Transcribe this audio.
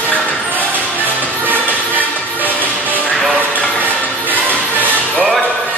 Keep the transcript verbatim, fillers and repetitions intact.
There you go. Push.